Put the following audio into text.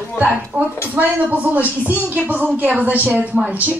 Так, вот посмотри на ползуночки. Синенькие ползунки обозначают мальчик.